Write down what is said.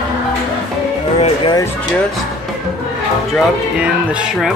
All right, guys, just dropped in the shrimp.